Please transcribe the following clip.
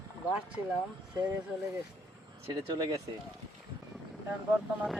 বাঁচছিলাম, ছেড়ে চলে গেছে। ছেড়ে চলে গেছে। এখন বর্তমানে।